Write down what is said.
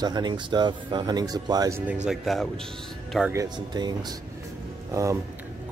Hunting stuff, hunting supplies and things like that, which is targets and things.